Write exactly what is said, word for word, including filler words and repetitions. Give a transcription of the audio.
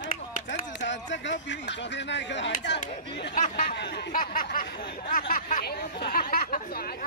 陈子成，这颗比你昨天那一颗还丑。